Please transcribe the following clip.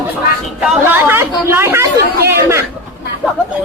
150เกมอ่ะ